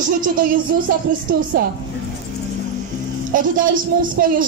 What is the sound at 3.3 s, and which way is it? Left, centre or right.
A woman's voice, right.